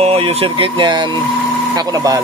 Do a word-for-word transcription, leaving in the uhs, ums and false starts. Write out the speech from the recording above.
Yung circuit niyan, ako na bahala.